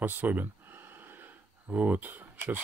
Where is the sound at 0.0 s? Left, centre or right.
Right.